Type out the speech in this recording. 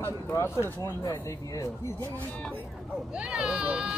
Bro, I could have sworn you had JBL.